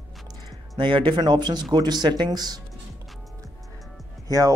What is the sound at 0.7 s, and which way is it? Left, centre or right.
Speech, right.